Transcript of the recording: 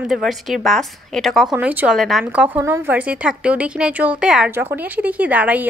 আমাদের ভার্সিটির বাস, এটা কখনোই চলে না। আমি কখনো ভার্সিটি থাকতেও দেখি নাই চলতে, আর যখনই আসি দেখি দাঁড়াই।